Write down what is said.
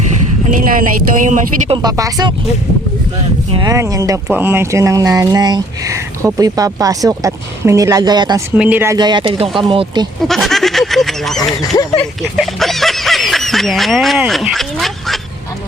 Ano yung nanay? Ito yung mansion. Pwede pong papasok. Yan daw po ang mansion ng nanay. Ako po ipapasok at may nilaga yata itong kamote. Wala kang Yan.